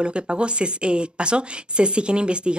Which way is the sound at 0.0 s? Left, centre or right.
Right.